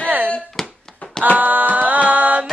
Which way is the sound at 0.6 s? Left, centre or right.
Centre.